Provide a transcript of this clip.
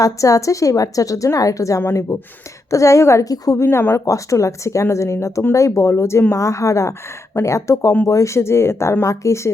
বাচ্চা আছে, সেই বাচ্চাটার জন্য আরেকটা জামা নেব। তো যাই হোক আর কি, খুবই না আমার কষ্ট লাগছে, কেন জানি না। তোমরাই বলো যে মা হারা, মানে এত কম বয়সে যে তার মাকে সে।